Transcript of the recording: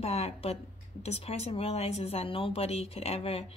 Back, but this person realizes that nobody could ever